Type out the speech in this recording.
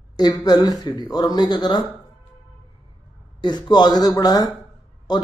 AB parallel CD, और हमने क्या करा, इसको आगे तक बढ़ाया और।